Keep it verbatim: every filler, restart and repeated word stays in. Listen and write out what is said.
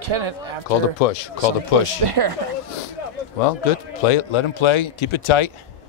Kennett after Call the push. Call the push. There. Well, good. Play it. Let him play. Keep it tight.